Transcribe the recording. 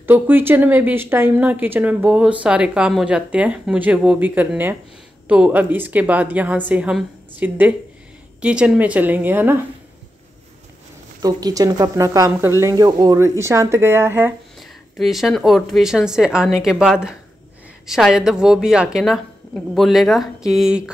तो किचन में भी इस टाइम ना, किचन में बहुत सारे काम हो जाते हैं, मुझे वो भी करने हैं। तो अब इसके बाद यहाँ से हम सीधे किचन में चलेंगे, है ना। तो किचन का अपना काम कर लेंगे। और ईशांत गया है ट्यूशन, और ट्यूशन से आने के बाद शायद वो भी आके ना बोलेगा कि।